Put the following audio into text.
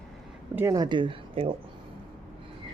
Kemudian ada, tengok.